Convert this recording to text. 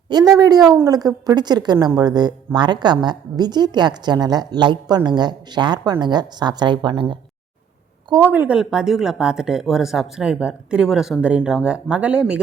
இந்த வீடியோ உங்களுக்கு பிடிச்சிருக்குன்னும் பொழுது மறக்காமல் விஜய் தியாக் சேனலை லைக் பண்ணுங்கள், ஷேர் பண்ணுங்கள், சப்ஸ்கிரைப் பண்ணுங்கள். கோவில்கள் பதிவுகளை பார்த்துட்டு ஒரு சப்ஸ்கிரைபர் திரிபுர சுந்தரின்றவங்க, மகளே மிக